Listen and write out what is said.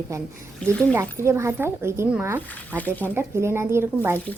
Fan. যেদিন রাত্রিরে ভাত হয় ওই দিন মা ভাতের ফ্যানটা ফেলে না দিয়ে এরকম বালতি।